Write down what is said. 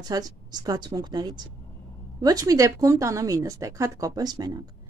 զգացմունքներից։ Ոչ մի դեպքում տանը մի նստեք, հատկապես մենակ։